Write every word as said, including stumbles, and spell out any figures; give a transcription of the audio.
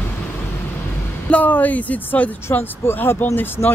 Lies inside the transport hub on this night.